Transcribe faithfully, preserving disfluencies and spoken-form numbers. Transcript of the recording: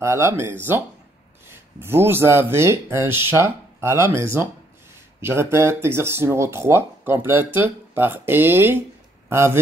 À la maison. Vous avez un chat à la maison. Je répète, exercice numéro trois, complète par et, avec.